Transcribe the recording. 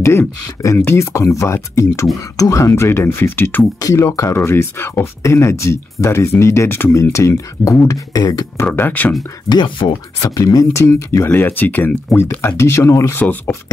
Day, and this converts into 252 kilocalories of energy that is needed to maintain good egg production. Therefore, supplementing your layer chicken with additional source of